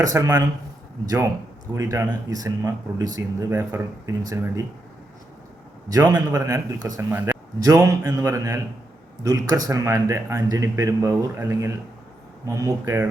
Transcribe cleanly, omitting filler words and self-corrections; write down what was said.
സൽമാനും ജോം കൂടിയിട്ടാണ് ഈ cinema produce ചെയ്യുന്നത് വേഫറർ ഫിലിംസിന് വേണ്ടി. ജോം എന്ന് പറഞ്ഞാൽ ദുൽഖർ സൽമാന്റെ, ജോം എന്ന് പറഞ്ഞാൽ ദുൽഖർ സൽമാന്റെ ആന്റണി പെരുമ്പാവൂർ അല്ലെങ്കിൽ മമ്മൂക്കയുടെ.